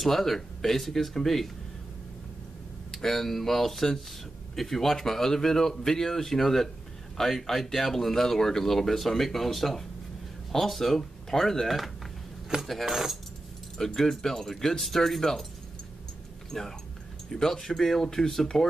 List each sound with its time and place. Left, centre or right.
0.0 s speech: centre
2.9 s speech: centre
12.5 s speech: centre
12.8 s speech: centre
13.7 s speech: centre
16.5 s speech: centre